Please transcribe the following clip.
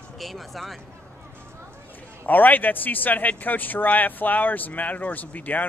Game is on. All right, that's CSUN head coach Tairia Flowers. The Matadors will be down